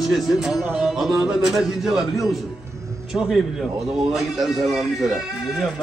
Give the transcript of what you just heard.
Şeysin. Allah razı olsun. Adana'da Mehmet İnce var, biliyor musun? Çok iyi biliyorum. O zaman ona git, benim selamımı söyle. Biliyorum.